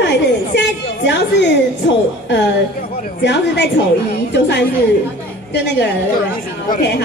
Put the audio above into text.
一次，现在只要是在丑一，就算是就那个人了，对不对？OK，好。